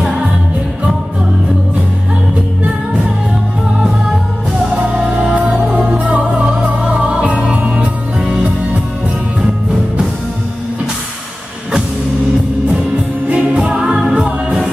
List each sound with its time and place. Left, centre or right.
4.9 s music: centre
5.4 s music: right
8.2 s music: centre
13.3 s music: centre